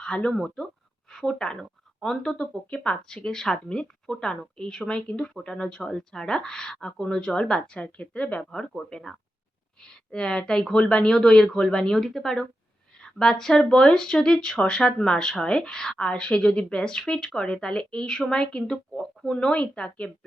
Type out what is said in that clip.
ভালো মতো ফোটানো, অন্তত পক্ষে 5 থেকে 7 মিনিট ফোটানো। এই সময় কিন্তু ফোটানো জল ছাড়া কোনো জল বাচ্চার ক্ষেত্রে ব্যবহার করবে না। তাই ঘোল বানিয়েও, দইয়ের ঘোল বানিয়েও দিতে পারো। বাচ্চার বয়স যদি 6-7 মাস হয় আর সে যদি ব্রেস্ট ফিড করে, তাহলে এই সময় কিন্তু কখনোই তাকে